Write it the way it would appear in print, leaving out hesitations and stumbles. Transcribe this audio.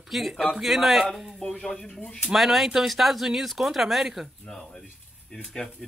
Porque não é. O George Bush. Mas não é então Estados Unidos contra a América? Não, eles querem.